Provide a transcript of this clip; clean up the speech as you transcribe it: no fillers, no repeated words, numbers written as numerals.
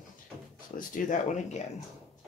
So let's do that one again.